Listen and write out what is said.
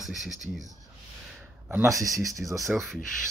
Narcissist is. A narcissist is a selfish,